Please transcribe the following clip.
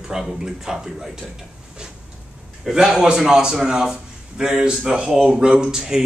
Probably copyrighted. If that wasn't awesome enough, there's the whole rotate.